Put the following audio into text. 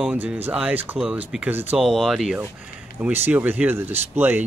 And his eyes closed because it's all audio. And we see over here the display.